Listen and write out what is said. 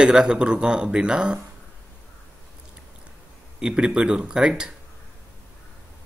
Graph எப்படி இருக்கும் அப்படின்னா இப்படி போயிட்டு வரும், கரெக்ட்?